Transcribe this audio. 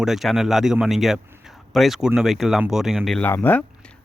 உங்களோட சேனலில் அதிகமாக நீங்கள் ப்ரைஸ் கூடின வெஹிக்கிள்லாம் போடுறீங்கன்னு இல்லாமல்.